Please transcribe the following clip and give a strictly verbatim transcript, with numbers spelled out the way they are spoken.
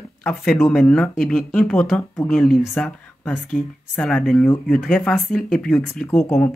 ap fè domèn nan, ebyen enpòtan pou gen liv sa, paske sa ladan yo, yo trè fasil epi yo eksplike w kòman.